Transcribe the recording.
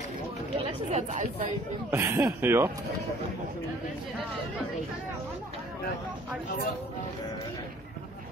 Ja, letztes Jahr hat's Eis gegeben. Ja.